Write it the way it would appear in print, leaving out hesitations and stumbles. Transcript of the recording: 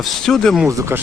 Всюди музика.